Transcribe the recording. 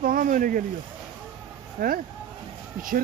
Bana mı öyle geliyor? He? İçeri.